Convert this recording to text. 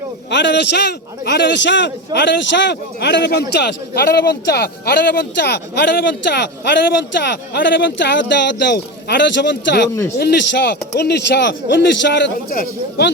1800, 1800, 1800, 1850, 1850, 1850, 1850, 1850, 1850, দাও দাও, 1850, 1900, 1900, 1900।